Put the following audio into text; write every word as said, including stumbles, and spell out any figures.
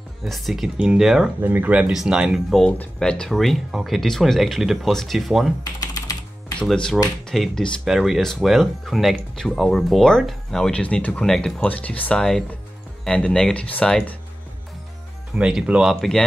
Let's stick it in there. Let me grab this nine volt battery. Okay, this one is actually the positive one. So let's rotate this battery as well. Connect to our board. Now we just need to connect the positive side and the negative side to make it blow up again.